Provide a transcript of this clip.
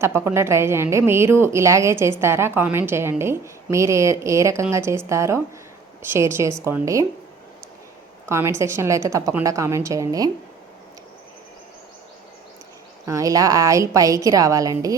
తప్పకుండా ట్రై చేయండి. మీరు ఇలాగే చేస్తారా? కామెంట్ చేయండి. మీరు ఏ రకంగా చేస్తారో షేర్ చేసుకోండి. కామెంట్ సెక్షన్లో అయితే తప్పకుండా కామెంట్ చేయండి. ఇలా ఆయిల్ పైకి రావాలండి.